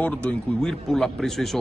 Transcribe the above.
In cui Whirlpool ha preso i soldi.